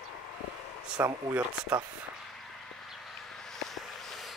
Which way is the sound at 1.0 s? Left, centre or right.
Right.